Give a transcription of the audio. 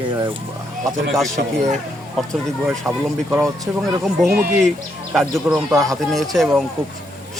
হাতের কাজ শিখিয়ে অর্থনৈতিকভাবে স্বাবলম্বী করা হচ্ছে এবং এরকম বহুমুখী কার্যক্রম তারা হাতে নিয়েছে এবং খুব।